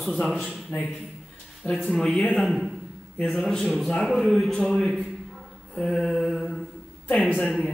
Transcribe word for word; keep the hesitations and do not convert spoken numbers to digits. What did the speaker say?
Su završili neki. Recimo, jedan je završio u Zagorju i čovjek e, Temze nije.